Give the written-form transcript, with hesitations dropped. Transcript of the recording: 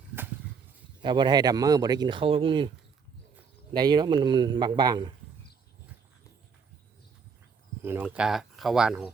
แต่บ่ได้ให้ดำมือบ่ได้กินข้าวพวกนี้ ได้อยู่แล้วมันบางๆนะ น้องกาข้าวหวานเฮา